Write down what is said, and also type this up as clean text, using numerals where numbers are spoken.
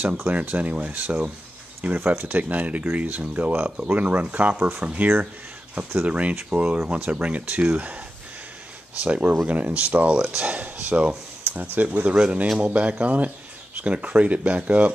Some clearance anyway, so even if I have to take 90 degrees and go up. But we're going to run copper from here up to the range boiler once I bring it to the site where we're going to install it. So that's it with the red enamel back on it. Just going to crate it back up.